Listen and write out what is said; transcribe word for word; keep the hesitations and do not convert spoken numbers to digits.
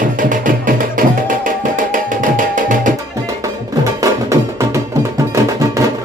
(no speech)